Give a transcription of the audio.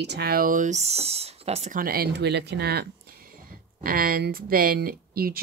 Details. That's the kind of end we're looking at. And then you